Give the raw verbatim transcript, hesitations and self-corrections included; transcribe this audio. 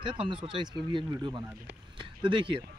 थे, तो हमने सोचा इस पर भी एक वीडियो बना दें। तो देखिए।